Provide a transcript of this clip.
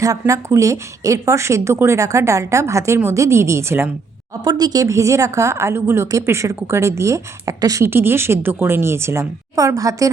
ঢাকনা খুলে এরপর সেদ্ধ করে রাখা ডালটা ভাতের মধ্যে দিয়ে দিয়েছিলাম। অপরদিকে ভেজে রাখা আলুগুলোকে প্রেশার কুকারে দিয়ে একটা সিটি দিয়ে সেদ্ধ করে নিয়েছিলাম। এরপর ভাতের